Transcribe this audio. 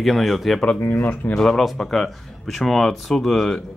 Идет. Я, правда, немножко не разобрался пока, почему отсюда.